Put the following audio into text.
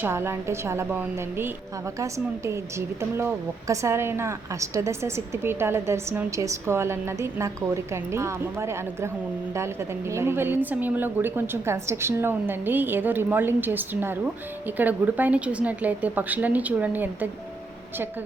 చాలా అంటే చాలా బాగుందండి. అవకాశం ఉంటే జీవితంలో ఒక్కసారైనా అష్టాదశ శక్తిపీఠాల దర్శనం చేసుకోవాలన్నది నా కోరిక అండి. ఆ అమ్మవారి అనుగ్రహం ఉండాలి కదండి. మేము వెళ్ళిన సమయంలో గుడి కొంచెం కన్స్ట్రక్షన్లో ఉందండి, ఏదో రిమోడలింగ్ చేస్తున్నారు. ఇక్కడ గుడి పైన చూసినట్లయితే పక్షులన్నీ చూడండి ఎంత చక్కగా.